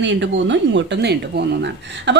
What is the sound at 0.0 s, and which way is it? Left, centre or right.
Speech, right.